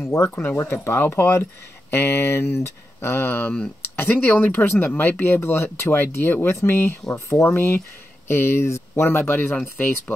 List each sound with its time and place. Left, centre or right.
0.0 s speech: left